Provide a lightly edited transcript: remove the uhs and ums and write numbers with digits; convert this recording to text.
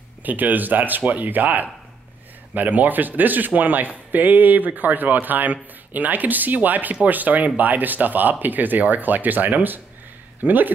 Because that's what you got. Metamorphosis. This is one of my favorite cards of all time. And I can see why people are starting to buy this stuff up because they are collector's items. I mean, look at